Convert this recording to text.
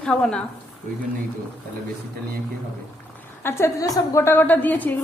খাবো না। ওই জন্যই তো, তাহলে বেশিটা নিয়ে কি হবে? আচ্ছা, তুই সব গোটা গোটা দিয়েছি।